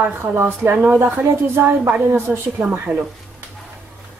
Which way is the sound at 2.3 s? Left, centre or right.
Centre.